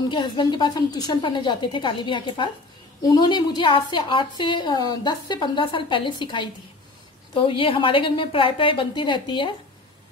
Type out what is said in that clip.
उनके हस्बैंड के पास हम ट्यूशन पढ़ने जाते थे, काली भैया के पास। उन्होंने मुझे आज से 8 से 10 से 15 साल पहले सिखाई थी। तो ये हमारे घर में प्राय प्राय बनती रहती है।